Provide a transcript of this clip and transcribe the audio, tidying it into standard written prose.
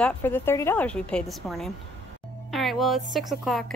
That for the $30 we paid this morning. All right, well, it's 6 o'clock.